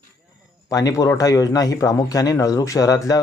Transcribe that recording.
पाणीपुरवठा योजना ही प्रामुख्याने नळदुर्ग शहरातल्या.